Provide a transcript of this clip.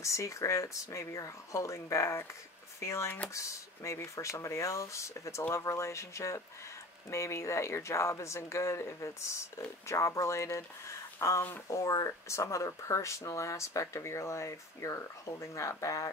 Secrets, maybe you're holding back feelings, maybe for somebody else, if it's a love relationship. Maybe that your job isn't good if it's job related, or some other personal aspect of your life, you're holding that back.